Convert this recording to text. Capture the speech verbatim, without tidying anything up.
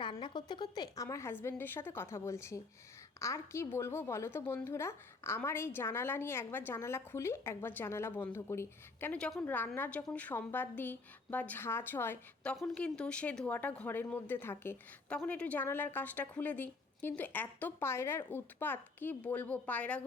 রান্না করতে করতে আমার হাজব্যান্ডের সাথে কথা বলছি। আর কি বলবো বলো তো বন্ধুরা, আমার এই জানালা নিয়ে একবার জানালা খুলি, একবার জানালা বন্ধ করি। কেন যখন রান্নার যখন সম্বাদ দিই বা ঝাঁঝ হয় তখন কিন্তু সে ধোঁয়াটা ঘরের মধ্যে থাকে, তখন একটু জানালার কাজটা খুলে দিই। কিন্তু এত পায়রার উৎপাত কি বলবো, পায়রাগুলো।